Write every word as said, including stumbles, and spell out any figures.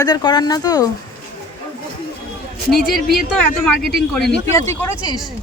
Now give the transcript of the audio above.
বাজার করার না তো, নিজের বিয়ে তো এত মার্কেটিং করিনি। পিয়া, তুই করেছিস?